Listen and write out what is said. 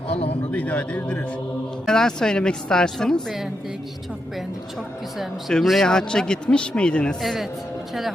Allah onları da hidayete erdirir. Neler söylemek istersiniz? Çok beğendik, çok beğendik, çok güzelmiş. İnşallah. Ümre'ye hacca gitmiş miydiniz? Evet, bir kere.